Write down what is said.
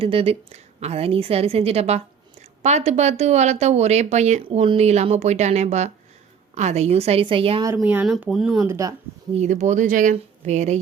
இருந்தது. அதை நீ சரி செஞ்சிட்டப்பா. பார்த்து பார்த்து வளர்த்த ஒரே பையன் ஒன்றும் இல்லாமல் போயிட்டானேப்பா. அதையும் சரி செய்ய அருமையான பொண்ணு வந்துட்டா. இது போதும் ஜெகன், வேற.